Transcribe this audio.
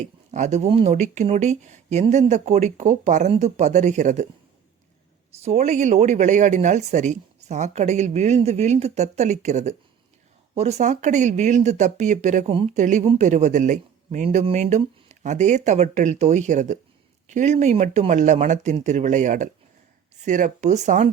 அதுவும் நொடிக்கு நொடி எந்தெந்த கோடிக்கோ பறந்து பதறுகிறது. சோலையில் ஓடி விளையாடினால் சரி, சாக்கடையில் வீழ்ந்து வீழ்ந்து தத்தளிக்கிறது. ஒரு சாக்கடையில் வீழ்ந்து தப்பிய பிறகும் தெளிவும் பெறுவதில்லை. மீண்டும் மீண்டும் அதே தவற்றில் தோய்கிறது. கீழ்மை மட்டுமல்ல மனத்தின் திருவிளையாடல். சிறப்பு சான்ற.